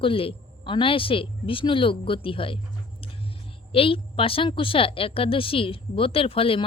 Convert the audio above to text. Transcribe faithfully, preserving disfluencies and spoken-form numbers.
করলে অনায়াসে বিষ্ণুলোক গতি হয়। এই পাশাঙ্কুশা একাদশীর ব্রতের ফলে।